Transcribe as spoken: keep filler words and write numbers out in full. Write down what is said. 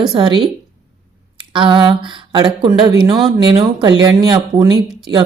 ఒకసారి అడగకుండా విను, నేను కళ్యాణ్ని అప్పుని.